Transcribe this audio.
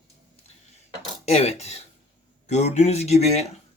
Evet. Gördüğünüz gibi.